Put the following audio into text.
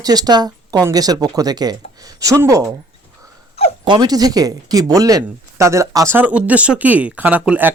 চেষ্টা কংগ্রেসের পক্ষ থেকে। শুনবো কমিটি থেকে কি বললেন, তাদের আসার উদ্দেশ্য কি খানাকুল ১।